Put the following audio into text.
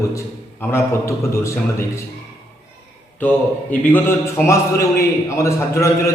হচ্ছে, আমরা প্রত্যক্ষদর্শী, আমরা দেখছি। তো এই বিগত 6 মাস ধরে উনি আমাদের সাতজোড়া অঞ্চলের।